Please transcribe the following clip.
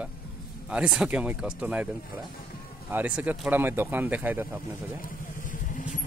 और इसके मैं कष्ट नहीं दें थोड़ा, और इसके थोड़ा मैं दुकान दिखाई देता अपने सबके।